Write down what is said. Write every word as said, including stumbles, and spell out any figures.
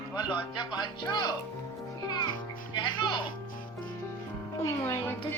তোমার লজ্জা পাচ্ছ কেন? এটা।